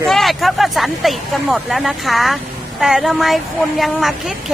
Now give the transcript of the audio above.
เทศเขาก็สันติกันหมดแล้วนะคะ แต่ทำไมคุณยังมาคิด